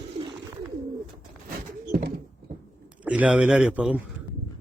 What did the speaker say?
İlaveler yapalım.